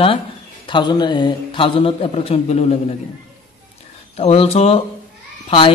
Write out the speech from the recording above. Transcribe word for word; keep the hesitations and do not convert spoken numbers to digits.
Thousand থাউজেণ্ডত approximate ভেলু ওলাব লাগে। Also five.